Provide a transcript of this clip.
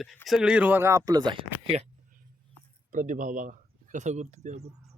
सगळं हिरवा आपलंच आहे. ठीक आहे. प्रदीप भाऊ बघा कसं करतो ते आपण.